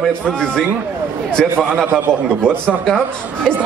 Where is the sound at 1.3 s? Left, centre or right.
Centre.